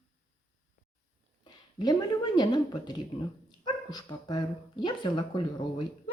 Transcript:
Для малювання нам потрібно аркуш паперу. Я взяла кольоровий.